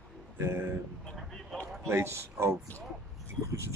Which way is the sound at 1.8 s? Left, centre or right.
Right.